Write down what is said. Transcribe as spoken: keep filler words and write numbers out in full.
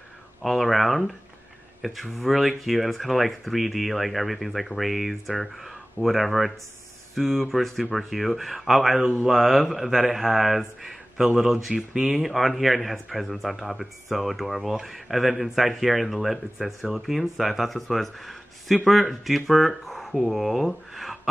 all around. It's really cute, and it's kinda like three D, like everything's like raised or whatever. It's super, super cute. Um, I love that it has the little jeepney on here and it has presents on top. It's so adorable. And then inside here in the lip, it says Philippines. So I thought this was super duper cool.